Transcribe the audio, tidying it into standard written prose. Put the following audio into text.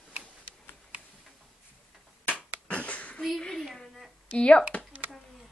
Were you videoing it? Yep.